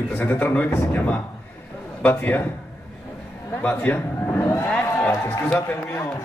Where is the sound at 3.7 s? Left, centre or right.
Left.